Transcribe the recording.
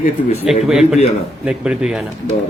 একটু বেশি, একটু 2 আনা। একবারে 2 আনা।